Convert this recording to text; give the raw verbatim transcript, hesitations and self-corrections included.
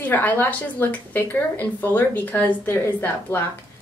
Her eyelashes look thicker and fuller because there is that black.